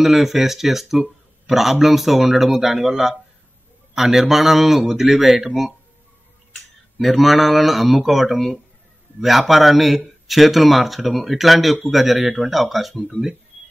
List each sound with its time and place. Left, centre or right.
0.0 s speech: centre
7.0 s speech: centre